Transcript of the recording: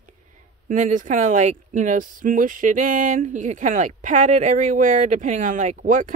And then just kind of like, you know, smoosh it in. You can kind of like pat it everywhere depending on like what